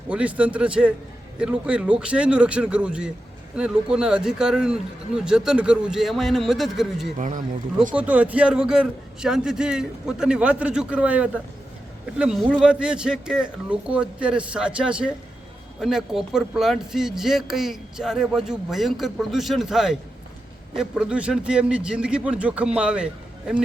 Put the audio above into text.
Police તંત્ર છે એ લોકોએ લોકશાહીનું રક્ષણ કરવું જોઈએ અને લોકોના અધિકારોનું જતન કરવું જોઈએ, એમાં એને મદદ કરવી જોઈએ. લોકો તો હથિયાર વગર શાંતિથી પોતાની વાત રજૂ કરવા આવ્યા હતા. એટલે મૂળ વાત એ છે કે લોકો અત્યારે સાચા છે અને કોપર પ્લાન્ટથી જે કંઈ ચારે બાજુ ભયંકર પ્રદૂષણ થાય, એ પ્રદૂષણથી એમની જિંદગી પણ જોખમમાં આવે, એમની.